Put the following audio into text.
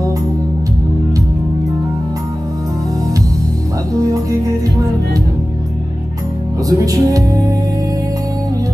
Ma due occhi che ti guardano così vicini.